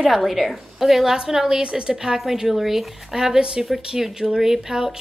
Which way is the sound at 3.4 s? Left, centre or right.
Right.